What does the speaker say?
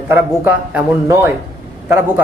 তারা বোকা এমন নয়, তারা বোকা।